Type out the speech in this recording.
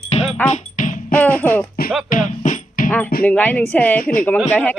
เอา เออเหอะ อ่ะหนึ่งไลค์หนึ่งแชร์คือหนึ่งกำลังใจให้